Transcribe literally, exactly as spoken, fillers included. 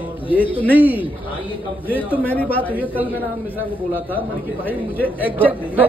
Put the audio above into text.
ये तो नहीं, ये तो मेरी बात हुई है कल, मैंने आनंद मिश्रा को बोला था, मैंने कि भाई मुझे एग्जैक्ट।